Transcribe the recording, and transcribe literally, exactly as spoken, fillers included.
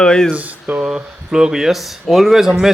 Guys, તો vlog, yes, always હંમેશા.